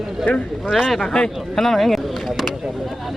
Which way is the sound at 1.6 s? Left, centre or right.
Centre.